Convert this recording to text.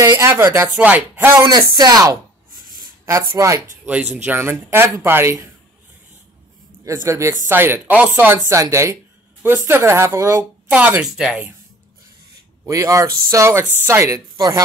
Ever. That's right. Hell in a Cell. That's right, ladies and gentlemen. Everybody is going to be excited. Also on Sunday, we're still going to have a little Father's Day. We are so excited for Hell.